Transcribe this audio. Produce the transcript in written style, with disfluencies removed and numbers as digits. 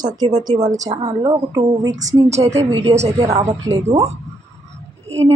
సత్యవతి వాళ్ళ ఛానల్లో ఒక 2 వీక్స్ నుంచి అయితే వీడియోస్ అయితే రావట్లేదు.